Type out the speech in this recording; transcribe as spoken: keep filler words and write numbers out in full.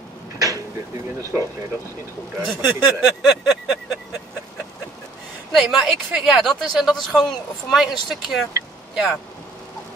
Ligt nu in de sloot. Nee, dat is niet goed. Daar mag niet rijden. Nee, maar ik vind, ja, dat is, en dat is gewoon voor mij een stukje, ja.